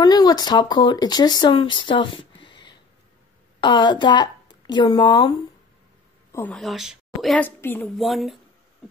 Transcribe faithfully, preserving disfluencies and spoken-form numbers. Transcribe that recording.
Wondering what's top coat? It's just some stuff uh, that your mom, oh my gosh, it has been one.